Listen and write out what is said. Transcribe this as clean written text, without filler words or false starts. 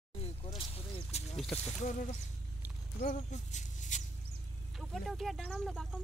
উপরটা উঠিয়া দাঁড়াম না বাকম।